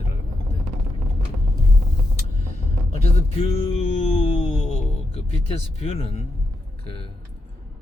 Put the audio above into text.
그러는데 어쨌든 view, 그 BTS view는 그.